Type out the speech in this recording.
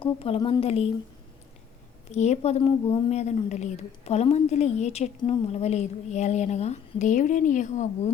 పొలమందలి ఏ పొదము భూమి మీద నుండలేదు, పొలమందలి ఏ చెట్టును మొలవలేదు. ఏలయనగా దేవుడైన యెహోవా భూమి.